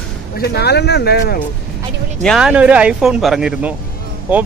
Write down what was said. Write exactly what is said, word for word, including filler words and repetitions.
പക്ഷെ നാലെണ്ണം ഉണ്ടായിരുന്നുള്ളൂ. ഞാനൊരു ഐഫോൺ പറഞ്ഞിരുന്നു.